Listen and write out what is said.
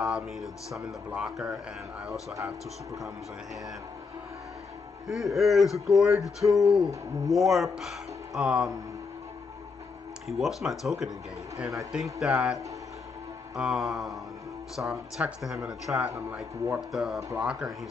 Allow me to summon the blocker, and I also have two super combos in hand. He is going to warp. He warps my token gate, and I think that. So I'm texting him in the chat, and I'm like, warp the blocker, and he's